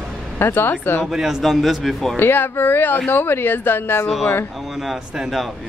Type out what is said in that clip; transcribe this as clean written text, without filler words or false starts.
That's awesome. Nobody has done this before. Yeah, for real. Nobody has done that before. I want to stand out, you